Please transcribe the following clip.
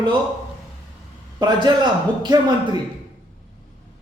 ప్రజల ముఖ్యమంత్రి.